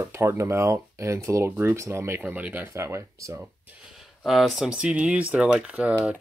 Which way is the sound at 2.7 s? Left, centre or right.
Right.